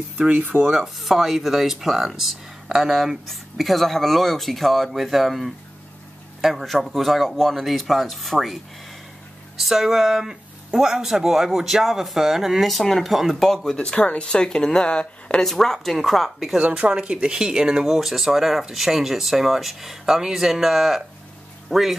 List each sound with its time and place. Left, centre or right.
0.3 s speech: right
0.7 s speech: centre
9.6 s speech: centre
13.7 s speech: left
14.2 s speech: centre
15.4 s speech: centre
16.6 s speech: right; by 21.9 s centre